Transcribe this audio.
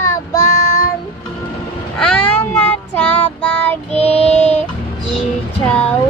Ban Anata bagi.